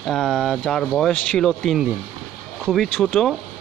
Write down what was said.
যার বয়স ছিল 3 দিন, খুবই ছোট।